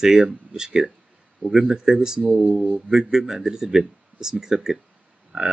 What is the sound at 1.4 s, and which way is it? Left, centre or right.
Speech, centre.